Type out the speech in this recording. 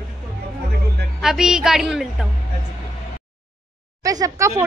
अभी गाड़ी में मिलता हूँ। पे सबका फोटो।